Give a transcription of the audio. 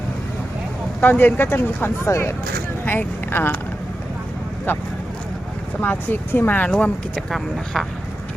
ตอนเย็นก็จะมีคอนเสิร์ตให้ กับ สมาชิกที่มาร่วมกิจกรรมนะคะ